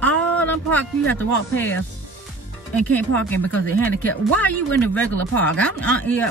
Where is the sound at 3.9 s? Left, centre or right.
Left.